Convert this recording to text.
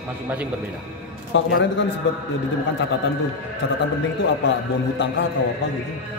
Masing-masing berbeda. Pak, kemarin itu kan sempat ditemukan catatan tuh. Catatan penting itu apa? Bon hutang kah atau apa gitu?